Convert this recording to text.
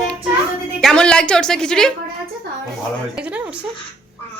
কেমন লাগছে ওটসের খিচুড়ি? ভালো হয়েছে। লাগছে না ওটসের?